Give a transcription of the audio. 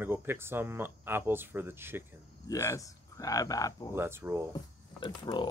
Go pick some apples for the chicken. Yes, crab apple. Let's roll. Let's roll.